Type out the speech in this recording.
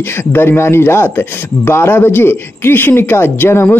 दरमियानी रात 12 बजे कृष्ण का जन्म।